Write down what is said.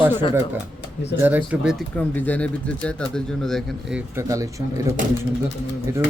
500 টাকা। যারা একটু ব্যতিক্রম ডিজাইনের ভিতরে চায় তাদের জন্য দেখেন এই একটা কালেকশন, এটা খুবই সুন্দর। এটাও।